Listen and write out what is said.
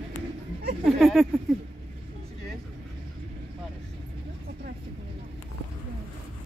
Сидеть. Хорошо.